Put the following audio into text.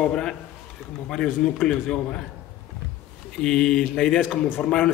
Obra, como varios núcleos de obra, y la idea es como formar una